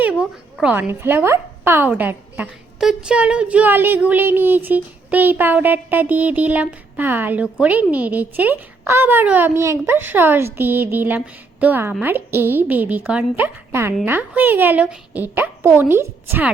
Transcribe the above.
দেবো কর্নফ্লাওয়ার পাউডারটা। তো চলো জলে গুলে নিয়েছি, তো এই পাউডারটা দিয়ে দিলাম। ভালো করে নেড়ে চেড়ে আবারও আমি একবার সস দিয়ে দিলাম। তো আমার এই বেবিকর্নটা রান্না হয়ে গেল, এটা পনির ছাড়া।